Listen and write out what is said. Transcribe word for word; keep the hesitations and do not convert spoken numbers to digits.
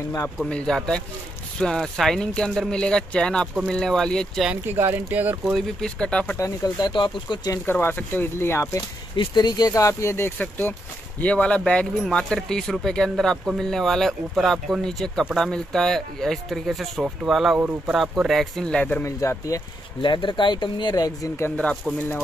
में आपको मिल जाता है। शाइनिंग के अंदर मिलेगा, चैन आपको मिलने वाली है। चैन की गारंटी, अगर कोई भी पीस कटा फटा निकलता है तो आप उसको चेंज करवा सकते हो इजली। यहाँ पे इस तरीके का आप ये देख सकते हो, ये वाला बैग भी मात्र तीस रुपए के अंदर आपको मिलने वाला है। ऊपर आपको नीचे कपड़ा मिलता है इस तरीके से सॉफ्ट वाला, और ऊपर आपको रैक्सिन लेदर मिल जाती है। लेदर का आइटम नहीं है, रैक्सिन के अंदर आपको मिलने वाला।